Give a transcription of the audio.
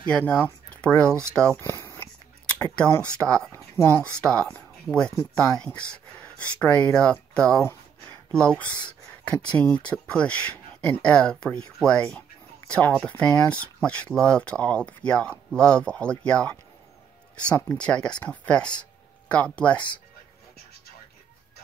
You know, for reals though, it don't stop, won't stop with things. Straight up though, Los continue to push in every way. To all the fans, much love to all of y'all. Love all of y'all. Something to I guess confess. God bless.